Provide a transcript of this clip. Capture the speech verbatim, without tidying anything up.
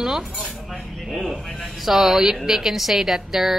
No? So you, they can say that their